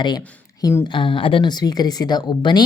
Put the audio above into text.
ಅದನ್ನು ಸ್ವೀಕರಿಸಿದ ಒಬ್ಬನೇ.